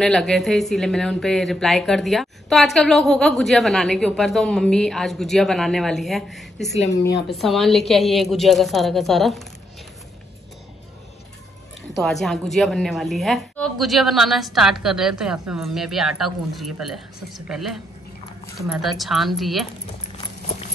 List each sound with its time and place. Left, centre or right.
0.0 s speech: centre
6.9 s a woman's voice: left
7.3 s speech: centre
11.9 s speech: centre
18.7 s speech: centre